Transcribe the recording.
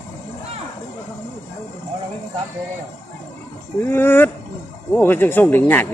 อืดโอ้ก็จังส่งดึงยาก